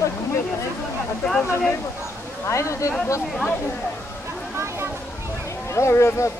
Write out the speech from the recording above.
Айде, Господи. Да, вие знаете.